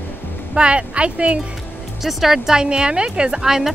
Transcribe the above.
But I think just our dynamic is I'm the